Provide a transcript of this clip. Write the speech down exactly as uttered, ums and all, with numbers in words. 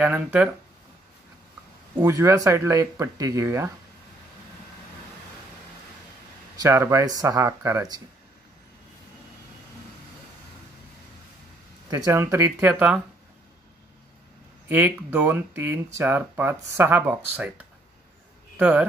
त्यानंतर उजव्या साईडला एक पट्टी घेऊया चार बाय सहा आकाराची. त्याच्यानंतर इथे आता एक दोन तीन चार पाच सहा बॉक्स आहेत. तर.